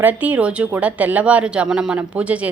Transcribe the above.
ప్రతిరోజు కూడా తెల్లవారుజామున మనం పూజ